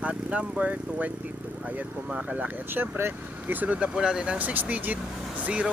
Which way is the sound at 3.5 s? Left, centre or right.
Right.